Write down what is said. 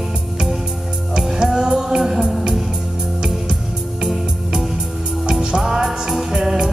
I've held her hand, I've tried to care.